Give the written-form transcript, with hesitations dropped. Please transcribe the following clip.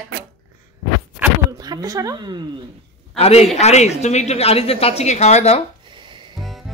আপু হাতটা সরো। আরে আরে তুমি একটু আরিজের চাচিকে খাওয়াই দাও।